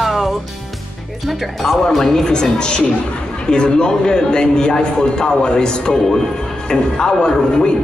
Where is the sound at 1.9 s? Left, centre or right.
Centre.